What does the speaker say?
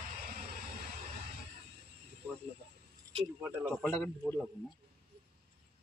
ଚପଲଟା କାଟି ଲଗାଉନ।